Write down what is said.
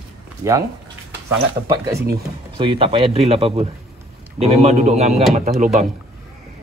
Yang sangat tepat kat sini. So you tak payah drill apa-apa. Dia memang duduk ngam-ngam atas lubang.